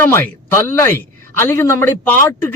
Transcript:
തല്ലായി, അല്ലെങ്കിൽ നമ്മുടെ ഈ പാട്ട്.